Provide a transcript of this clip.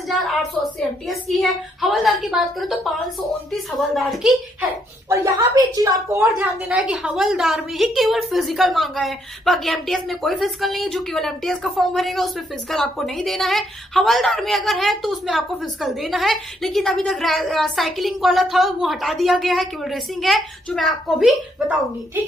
880 MTS की है। हवलदार की बात करें तो 529 हवलदार की है। और यहाँ पे एक चीज आपको और ध्यान देना है कि हवलदार में ही केवल फिजिकल मांगा है, बाकी MTS में कोई फिजिकल नहीं है। जो केवल MTS का फॉर्म भरेगा उसमें फिजिकल आपको नहीं देना है। हवलदार में अगर है तो उसमें आपको फिजिकल देना है, लेकिन अभी तक साइकिलिंग वाला था वो हटा दिया गया है, केवल रेसिंग है जो मैं आपको भी बताऊंगी, ठीक।